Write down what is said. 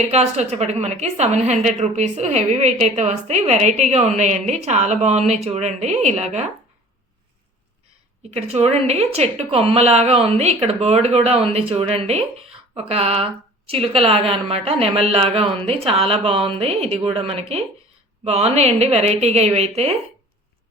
Cost వచ్చేప్పటికి మనకి 700 rupees. Heavy weight అయితే వస్తాయి. వెరైటీగా ఉన్నాయండి, చాలా బాగున్నాయి చూడండి. ఇలాగా ఇక్కడ చూడండి, చెట్టు కొమ్మలాగా ఉంది. ఇక్కడ బర్డ్ కూడా ఉంది చూడండి, ఒక చిలుకలాగా అనమాట, నెమల్లాగా ఉంది. చాలా బాగుంది ఇది కూడా మనకి. బాగున్నాయండి వెరైటీగా ఇవైతే.